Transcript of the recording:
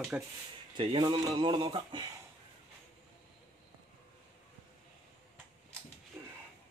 ഒക്കെ ചെയ്യണം, നമ്മൾ ഒന്നുകൂടെ നോക്കാം.